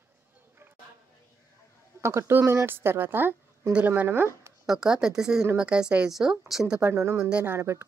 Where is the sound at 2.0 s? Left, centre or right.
Right.